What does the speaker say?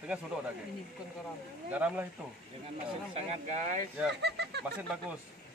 Tengah sudut lagi. Ini bukan garam. Garamlah itu. Jangan masin sangat, guys. Ya, masin bagus.